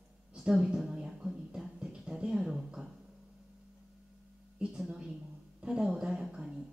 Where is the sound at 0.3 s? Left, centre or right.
Centre.